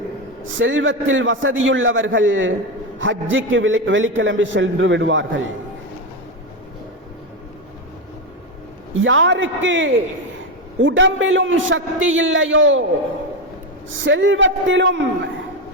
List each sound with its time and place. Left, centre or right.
0.4 s a man's voice: right
9.0 s a man's voice: right
13.9 s a man's voice: right